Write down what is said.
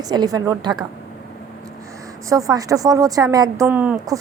Elephant Road, Dhaka. So first of all হচ্ছে আমি একদম খুব